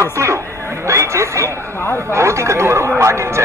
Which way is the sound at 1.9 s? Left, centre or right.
Right.